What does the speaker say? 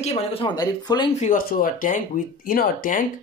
के भनेको छ भन्दाखेरि following figure show a tank with in a tank.